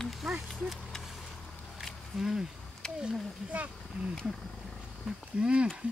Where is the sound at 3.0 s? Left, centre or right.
Right.